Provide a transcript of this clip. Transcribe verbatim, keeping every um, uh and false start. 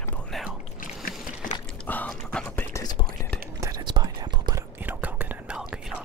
Now, um, I'm a bit disappointed that it's pineapple, but you know, coconut milk, you know.